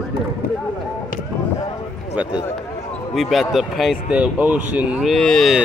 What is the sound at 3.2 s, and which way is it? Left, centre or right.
Speech, centre.